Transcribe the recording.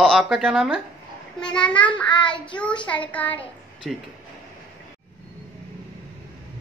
और आपका क्या नाम है? मेरा नाम आरजू सरकार है। ठीक है।